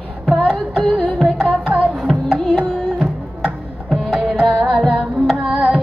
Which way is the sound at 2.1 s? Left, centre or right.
Right.